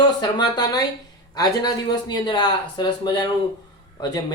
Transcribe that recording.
શરમાતા નહીં. આજના દિવસની અંદર આ સરસ મજાનું જે.